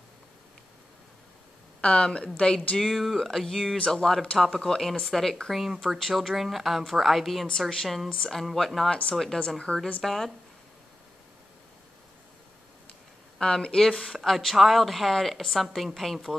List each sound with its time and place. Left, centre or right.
1.8 s a woman's voice: left
2.8 s a woman's voice: centre
3.7 s a woman's voice: centre
10.0 s a woman's voice: centre
13.4 s a woman's voice: centre